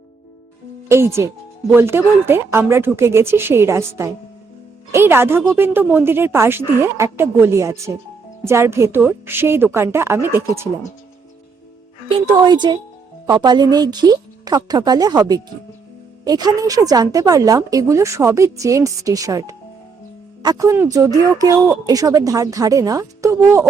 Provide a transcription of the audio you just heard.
এই যে বলতে বলতে আমরা ঢুকে গেছি সেই রাস্তায়। এই রাধা গোবিন্দ মন্দিরের পাশ দিয়ে একটা গলি আছে, যার ভেতর সেই দোকানটা আমি দেখেছিলাম। কিন্তু ওই যে কপালে নেই ঘি, ঠকঠকালে হবে কি। এখানে এসে জানতে পারলাম এগুলো সবই gents T shirt. এখন যদিও কেউ এসবের ধার ধারে না, তবুও।